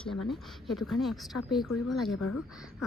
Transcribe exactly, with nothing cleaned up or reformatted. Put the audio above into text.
মানে সেইটো কাৰণে এক্সট্ৰা পে' কৰিব লাগে বাৰু।